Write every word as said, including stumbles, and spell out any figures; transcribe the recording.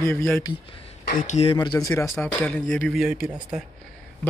लिए V I P, एक ये इमरजेंसी रास्ता आप कह लें, ये भी V I P रास्ता है।